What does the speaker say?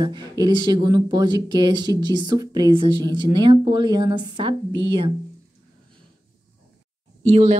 Ele chegou no podcast de surpresa, gente. Nem a Poliana sabia. E o Léo